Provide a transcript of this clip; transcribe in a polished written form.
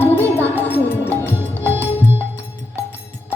ডুবে যাচ্ছে।